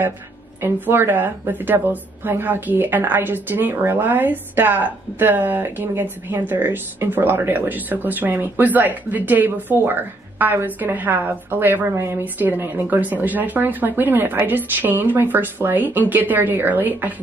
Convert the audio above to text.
In Florida with the Devils playing hockey, and I just didn't realize that the game against the Panthers in Fort Lauderdale, which is so close to Miami, was like the day before I was gonna have a layover in Miami, stay the night, and then go to St. Lucia the next morning. So I'm like, wait a minute, if I just change my first flight and get there a day early, I could